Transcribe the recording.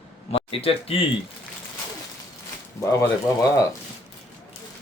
এটা কি? বাবারে বাবা।